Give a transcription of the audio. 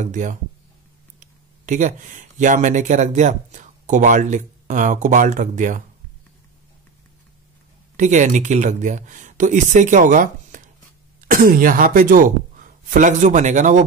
रख दिया, ठीक है, या मैंने क्या रख दिया, कोबाल्ट रख दिया, ठीक है, या निकिल रख दिया। तो इससे क्या होगा, यहाँ पे जो फ्लक्स जो बनेगा ना वो